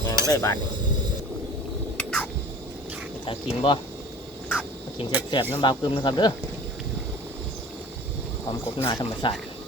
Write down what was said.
แห้งได้บาดนี่ จะกินบ่ มากินแซ่บๆน้ำบาวกึมนะครับเด้อ ความกบหน้าธรรมชาติ